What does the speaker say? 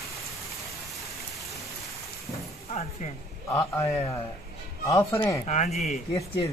ऑफरें। ऑफरें? हाँ जी। किस चीज?